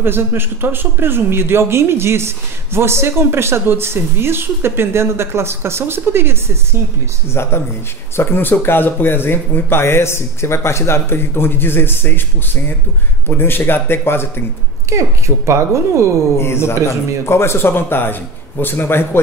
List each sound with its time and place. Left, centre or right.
0.0 s speech: right
7.4 s speech: left
13.4 s speech: left
14.9 s speech: right
16.3 s speech: left